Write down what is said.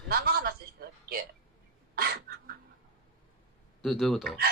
何の話してたっけ？どういうこと？